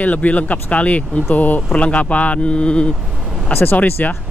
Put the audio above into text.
Lebih lengkap sekali untuk perlengkapan aksesoris ya.